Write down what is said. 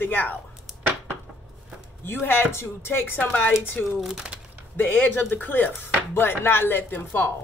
Out. You had to take somebody to the edge of the cliff, but not let them fall.